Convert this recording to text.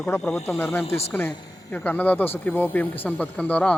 కూడా ప్రభుత్వం నిర్ణయం తీసుకుని ఈ యొక్క అన్నదాత సుఖీభవ పిఎం కిసాన్ పథకం ద్వారా.